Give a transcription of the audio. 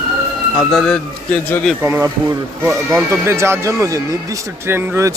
আপনাদেরকে যদি কমলাপুর গন্তব্যে যাওয়ার জন্য যে নির্দিষ্ট ট্রেন রয়েছে।